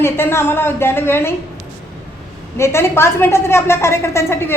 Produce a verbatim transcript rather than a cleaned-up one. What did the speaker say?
नेत्यांना आम्हाला द्यायला वेळ नाही. नेत्यांनी पाच मिनिटं तरी आपल्या कार्यकर्त्यांसाठी वेळ.